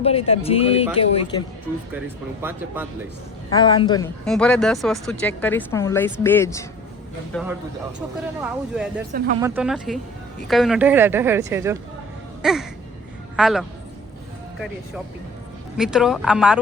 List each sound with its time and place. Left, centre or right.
0.0 s speech: left
2.4 s speech: centre
3.5 s a man's voice: centre
4.3 s a man's voice: centre
7.9 s speech: centre
12.4 s a sound: centre
13.3 s speech: centre
15.8 s speech: centre